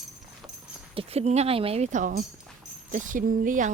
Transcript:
จะขึ้นง่ายไหมพี่ทอง จะชินหรือยัง